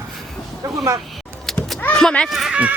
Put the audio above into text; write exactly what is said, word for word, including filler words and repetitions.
Come on, man.